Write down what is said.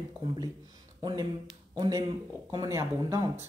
Comblé. On aime comme on est abondante.